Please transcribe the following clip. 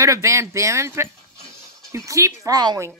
Go to Banban. You keep falling.